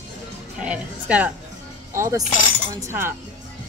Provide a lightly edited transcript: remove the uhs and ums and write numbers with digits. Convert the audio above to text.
Okay, it's got all the sauce on top.